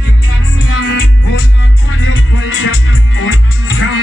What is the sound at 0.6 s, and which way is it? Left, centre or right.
Music, left.